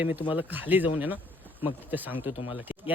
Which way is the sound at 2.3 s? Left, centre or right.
Centre.